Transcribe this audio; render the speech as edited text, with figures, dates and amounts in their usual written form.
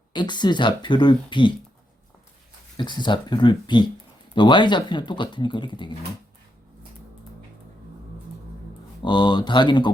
X좌표를 B, X좌표를 B, Y좌표는 똑같으니까 이렇게 되겠네요. 더하기니까.